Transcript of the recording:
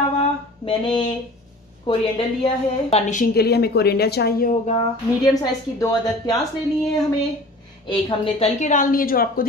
अलावा मैंने कोरिएंडर लिया है, गार्निशिंग के लिए हमें कोरिएंडर चाहिए होगा। मीडियम साइज की 2 अदद प्याज लेनी है हमें, एक हमने तल के डालनी है जो आपको।